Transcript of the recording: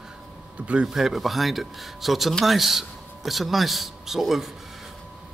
The blue paper behind it. So it's a nice sort of